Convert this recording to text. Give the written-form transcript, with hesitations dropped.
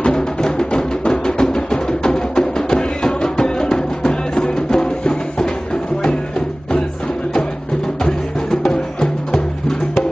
(no speech)